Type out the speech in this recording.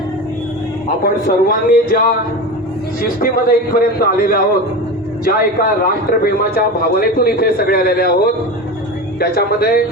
आपण सर्वांनी ज्या शिस्तीमध्ये इथपर्यंत आलेले आहोत, ज्या एका राष्ट्रप्रेमाच्या भावनेतून इथे सगळे आलेले आहोत, त्याच्यामध्ये.